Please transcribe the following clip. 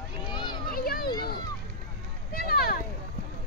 Ei ollut! Pelaa!